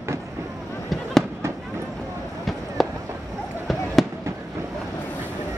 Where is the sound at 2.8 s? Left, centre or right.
Centre.